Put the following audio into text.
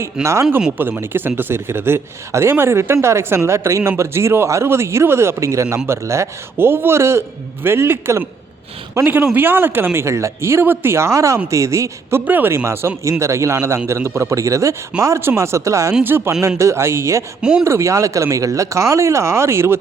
4:30 மணிக்கு சென்று சேர்கிறது. அதே மாதிரி ரிட்டன் டைரக்ஷனில் ட்ரெயின் நம்பர் 06020 அப்படிங்கிற நம்பரில் ஒவ்வொரு வெள்ளிக்கிழமை, மன்னிக்கணும், வியாழக்கிழமைகளில் 26ஆம் தேதி பிப்ரவரி மாதம் இந்த ரயிலானது அங்கிருந்து புறப்படுகிறது. மார்ச் மாதத்தில் 5, 12 ஆகிய 3 வியாழக்கிழமைகளில் காலையில் 6:20.